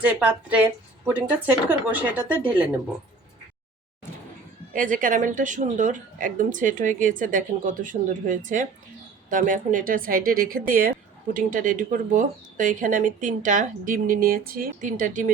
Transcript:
যে পাত্রে পুডিংটা সেট করব সেটাতে ঢেলে নেব। এই যে ক্যারামেলটা সুন্দর একদম সেট হয়ে গিয়েছে, দেখেন কত সুন্দর হয়েছে। তো আমি এখন এটা সাইডে রেখে দিয়ে পুডিংটা রেডি করব। তো এখানে আমি 3টা ডিম নিয়ে নিয়েছি। 3টা ডিমের।